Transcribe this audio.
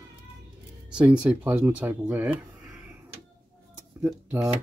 CNC plasma table there that